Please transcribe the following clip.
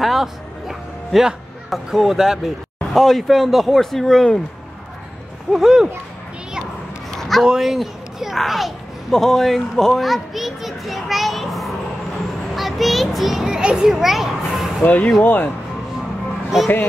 House? Yeah. Yeah. How cool would that be? Oh, you found the horsey room. Woohoo! Yeah. Boing. Boing, boing. I beat you to race. I beat you to race. Well, you won. I can't.